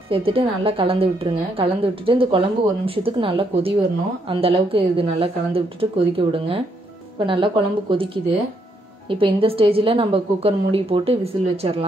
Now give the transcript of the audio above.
சேர்த்துட்டு நல்லா கலந்து விட்டுருங்க. கலந்து விட்டுட்டு இந்த குழம்பு ஒரு நிமிஷத்துக்கு நல்லா கொதி வரணும். அந்த அளவுக்கு இது நல்லா கலந்து விட்டுட்டு கொதிக்க விடுங்க. இப்போ நல்லா குழம்பு கொதிக்குது. இப்போ இந்த ஸ்டேஜில் நம்ம குக்கர் மூடி போட்டு விசில் வச்சிடலாம்.